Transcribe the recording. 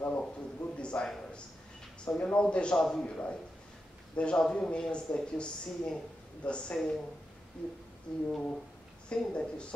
Developed with good designers. So you know déjà vu, right? Déjà vu means that you see the same, you think that you saw.